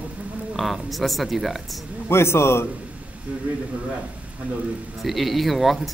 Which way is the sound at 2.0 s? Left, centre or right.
Left.